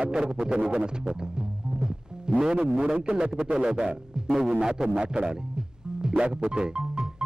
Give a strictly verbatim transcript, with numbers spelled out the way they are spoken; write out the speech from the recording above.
మాట్లాడకపోతే నువ్వే నష్టపోతావు. నేను మూడంకెలు లెక్క పెట్టేలోగా నువ్వు నాతో మాట్లాడాలి, లేకపోతే.